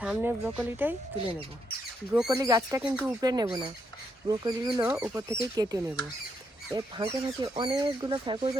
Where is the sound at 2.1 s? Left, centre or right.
Centre.